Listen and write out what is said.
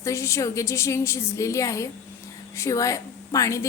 तशी शेवग्याची शेंग शिजलेली आहे. शिवाय पाणी.